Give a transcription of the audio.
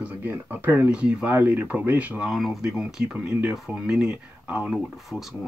Because again, apparently he violated probation. I don't know if they're gonna keep him in there for a minute. I don't know what the fuck's going